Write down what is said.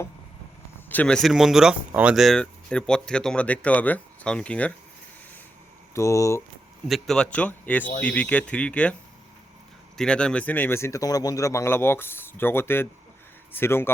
হচ্ছে মেশিন বন্ধুরা, আমাদের এরপর থেকে তোমরা দেখতে পাবে সাউন্ড কিংয়ের। তো দেখতে পাচ্ছ SPBK 3K 3000 machine. এই মেশিনটা তোমরা বন্ধুরা বাংলা বক্স জগতে সেরকম।